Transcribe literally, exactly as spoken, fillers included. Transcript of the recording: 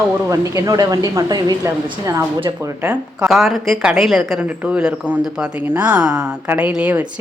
ஒரு வண்டி, என்னோடய வண்டி மட்டும் வீட்டில் இருந்துச்சு, நான் பூஜை போட்டுட்டேன். காருக்கு கடையில் இருக்க ரெண்டு டூ வீலருக்கும் வந்து பார்த்திங்கன்னா கடையிலேயே வச்சு.